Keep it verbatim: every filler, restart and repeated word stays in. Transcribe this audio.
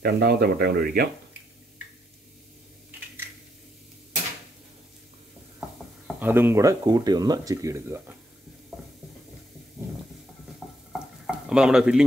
രണ്ടാമത്തെ മുട്ടയും കൂടെ ഒഴിക്കാം. അതും കൂടെ കൂട്ടി ഒന്ന് ചിക്കിയെടുക്കുക. അപ്പോൾ നമ്മുടെ ഫില്ലിംഗ്.